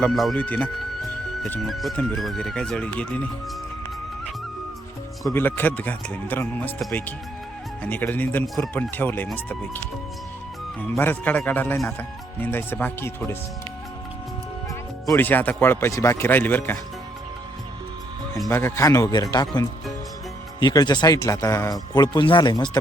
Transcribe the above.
लावली होती ना, त्याच्यामुळे कोथिंबीर वगैरे काही जळी गेली नाही. कोबीला खत घातलं मित्रांनो मस्तपैकी आणि इकडे निंदन खुरपण ठेवलंय मस्तपैकी. आणि बऱ्याच काडा काढायला ना, आता निंदायचं बाकी आहे थोडंसं. थोडीशी आता कोळपायची बाकी राहिली बरं का. आणि बघा, खाणं वगैरे टाकून इकडच्या साईडला आता कोळपून झालंय मस्त.